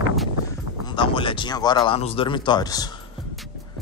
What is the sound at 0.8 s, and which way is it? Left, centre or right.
Speech, centre.